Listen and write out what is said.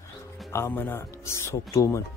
Amına soktuğumun.